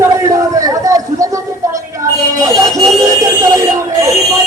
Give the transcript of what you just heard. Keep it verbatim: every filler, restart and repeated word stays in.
தலையிடாதே. மத சுதந்திரத்தில் தலையிடாதே. மத சுதந்திரத்தில் தலையிடாதே.